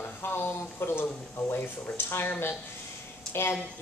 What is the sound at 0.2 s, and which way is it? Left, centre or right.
Speech, left.